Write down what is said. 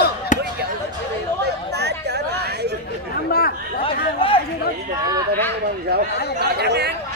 5-3.